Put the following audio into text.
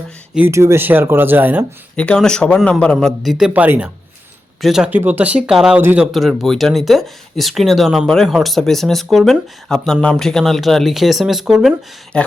ইউটিউবে শেয়ার করা যায় না, এ কারণে সবার নাম্বার আমরা দিতে পারি না। প্রিয় চাকরি প্রত্যাশী, কারা অধিদপ্তরের বইটা নিতে স্ক্রিনে দেওয়া নাম্বারে হোয়াটসঅ্যাপে SMS করবেন, আপনার নাম ঠিকানাটা লিখে SMS করবেন।